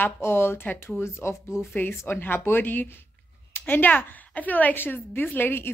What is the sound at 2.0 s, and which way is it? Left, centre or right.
A woman's voice, left.